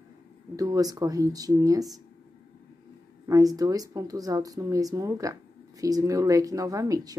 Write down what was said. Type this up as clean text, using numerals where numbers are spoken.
Duas correntinhas, mais dois pontos altos no mesmo lugar. Fiz o meu leque novamente.